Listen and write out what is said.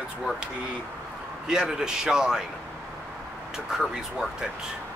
Work, he added a shine to Kirby's work that